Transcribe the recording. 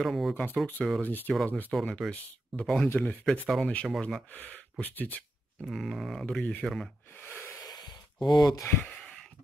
Фермовую конструкцию разнести в разные стороны, то есть дополнительно в 5 сторон еще можно пустить другие фермы. Вот.